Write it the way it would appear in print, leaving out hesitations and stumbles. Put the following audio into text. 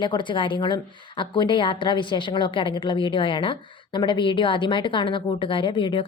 കുറച്ച് കാര്യങ്ങളും അക്കുവിന്റെ യാത്രാ വിശേഷങ്ങളും ഒക്കെ അടങ്ങിയിട്ടുള്ള വീഡിയോയാണ്. നമ്മുടെ വീഡിയോ ആദ്യമായിട്ട് കാണുന്ന കൂട്ടുകാർ വീഡിയോ.